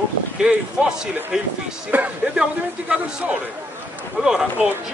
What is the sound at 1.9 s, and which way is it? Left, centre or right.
Speech, centre.